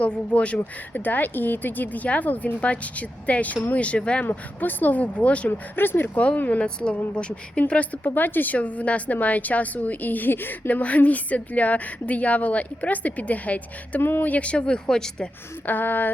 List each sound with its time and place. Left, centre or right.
0.0 s speech: left
1.0 s speech: left
4.3 s speech: left
5.5 s speech: left
6.1 s speech: left
8.0 s speech: left
10.8 s speech: left
14.0 s speech: left
14.3 s speech: left
15.6 s speech: left